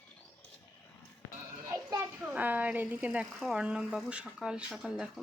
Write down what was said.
আর এদিকে দেখো অর্ণববাবু সকাল সকাল দেখো।